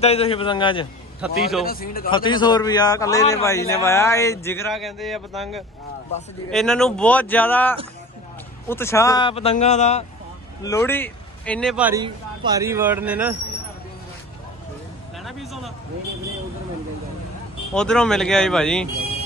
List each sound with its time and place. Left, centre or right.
0.0 s a man's voice: centre
1.2 s a man's voice: centre
1.7 s a man's voice: left
2.0 s a man's voice: centre
10.6 s a man's voice: centre
15.2 s a sound: centre
17.7 s a man's voice: centre